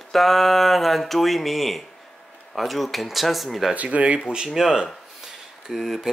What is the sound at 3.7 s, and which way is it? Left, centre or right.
Speech, right.